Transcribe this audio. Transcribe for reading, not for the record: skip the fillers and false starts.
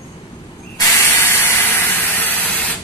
(no speech)